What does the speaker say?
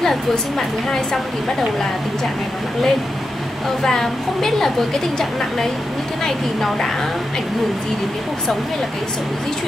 Là vừa sinh bạn thứ hai xong thì bắt đầu là tình trạng này nó nặng lên. Và không biết là với cái tình trạng nặng này như thế này thì nó đã ảnh hưởng gì đến cái cuộc sống hay là cái sự di chuyển.